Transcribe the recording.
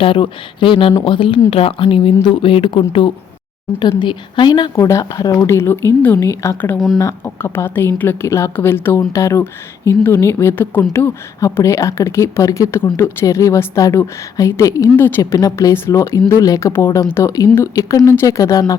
రే నన్ను వదలండ్రా అని ఇందు వేడుకుంటూ ఉంటుంది. అయినా కూడా ఆ రౌడీలు ఇందుని అక్కడ ఉన్న ఒక పాత ఇంట్లోకి లాక్కు వెళ్తూ ఉంటారు. ఇందుని వెతుక్కుంటూ అప్పుడే అక్కడికి పరిగెత్తుకుంటూ చెర్రీ వస్తాడు. అయితే ఇందు చెప్పిన ప్లేస్లో ఇందు లేకపోవడంతో ఇందు ఇక్కడి నుంచే కదా నా